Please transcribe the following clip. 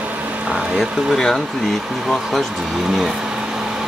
А это вариант летнего охлаждения.